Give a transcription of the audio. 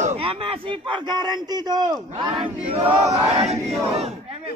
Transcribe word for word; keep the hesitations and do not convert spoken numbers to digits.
MSP पर guarantee दो, guarantee दो, गारंटी दो।